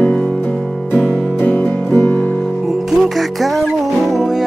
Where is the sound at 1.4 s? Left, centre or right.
Left.